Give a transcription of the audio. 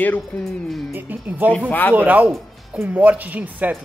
Com Envolve um privada. Floral com morte de inseto.